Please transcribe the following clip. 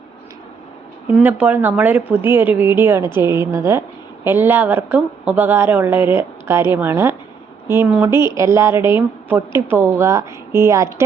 ഇന്നിപ്പോൾ നമ്മളൊരു പുതിയൊരു വീഡിയോ ആണ് ചെയ്യുന്നത്. എല്ലാവർക്കും ഉപകാരമുള്ള ഒരു കാര്യമാണ്. ഈ മുടി എല്ലാവരുടെയും പൊട്ടിപ്പോവുക, ഈ അറ്റ.